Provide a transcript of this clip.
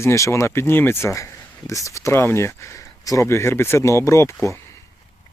Пізніше вона підніметься, десь в травні зроблю гербіцидну обробку.